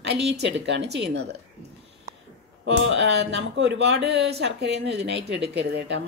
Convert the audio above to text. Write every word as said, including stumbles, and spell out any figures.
അലിയിച്ചെടുക്കുകയാണ് ചെയ്യുന്നത്. അപ്പോൾ നമുക്ക് ഒരുപാട് ശർക്കരയൊന്നും ഇതിനായിട്ട് എടുക്കരുത് കേട്ടോ.